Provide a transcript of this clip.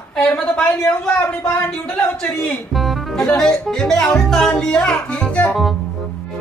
अरे मैं तो बाई लिया हूँ, जो अपनी बाहर ड्यूटी ले चरी। मैं आवड़ी तान लिया। ठीक है।